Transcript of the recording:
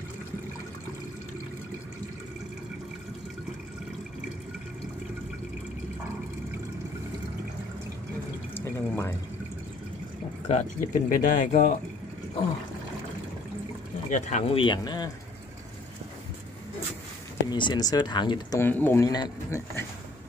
ก็ยังใหม่ โอกาสที่จะเป็นไปได้ก็ น่าจะถังเหวี่ยงนะ จะมีเซ็นเซอร์ถังอยู่ตรงมุมนี้นะ